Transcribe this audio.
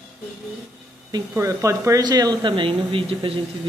Pode pôr gelo também no vídeo que a gente viu.